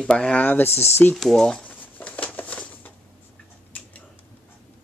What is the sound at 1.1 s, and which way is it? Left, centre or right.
Speech, centre.